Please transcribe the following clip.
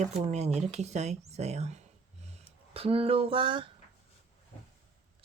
보면 이렇게 써 있어요. Blue가.